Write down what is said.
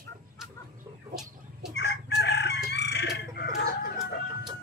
(no speech)